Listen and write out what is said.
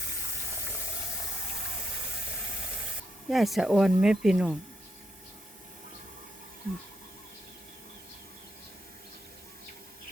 ยายสะออนแม่พี่น้อง